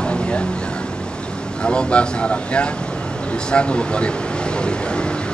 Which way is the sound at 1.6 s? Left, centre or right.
Centre.